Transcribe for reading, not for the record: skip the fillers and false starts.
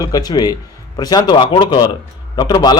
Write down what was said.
Kachwe, Prashant Wakodkar, doctor Bala.